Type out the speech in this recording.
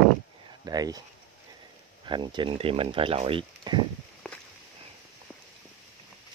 Đây, hành trình thì mình phải lội.